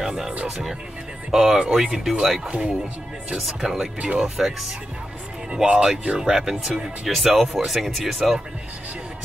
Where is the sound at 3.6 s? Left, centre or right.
Centre.